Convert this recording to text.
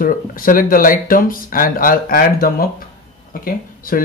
Select the like terms and I'll add them up. Okay, so